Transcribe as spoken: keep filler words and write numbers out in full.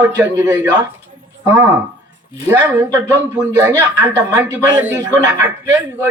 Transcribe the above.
వచ్చింది రైలు. ఆ, ఏం ఇంత జంప్ ఉంది అని అంత మంచి పిల్ల తీసుకుని అట్లే ఇగో.